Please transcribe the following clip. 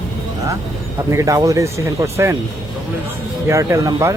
হ্যাঁ? আপনি কি ডাবল রেজিস্ট্রেশন করছেন? Airtel number.